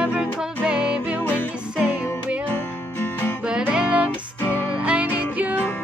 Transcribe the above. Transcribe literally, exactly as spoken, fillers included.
Never call, baby, when you say you will. But I love you still, I need you.